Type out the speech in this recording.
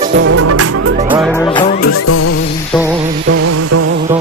Storm, riders on the storm, storm, storm, storm.